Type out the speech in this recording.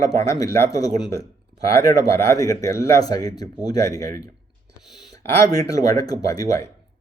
പണമില്ലാത്തത് കൊണ്ട് ഭാര്യയുടെ പരാതി കേട്ട് എല്ലാം സഹിച്ച് പൂജാരി കഴിഞ്ഞു. ആ വീട്ടിൽ വഴക്ക് പതിവായി.